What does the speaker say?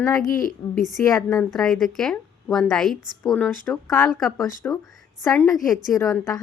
ಚೆನ್ನಾಗಿ ಬಿಸಿ ಆದ ನಂತರ ಇದಕ್ಕೆ ಒಂದು 5 ಸ್ಪೂನಷ್ಟು, 1/4 ಕಪ್ಪಷ್ಟು ಸಣ್ಣಗೆ ಹೆಚ್ಚಿರುವಂತಹ.